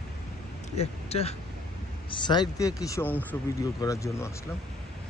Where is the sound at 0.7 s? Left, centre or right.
Centre.